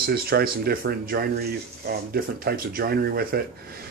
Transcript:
Try some different joinery, different types of joinery with it.